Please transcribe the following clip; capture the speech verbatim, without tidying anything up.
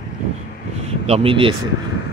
dos mil diez.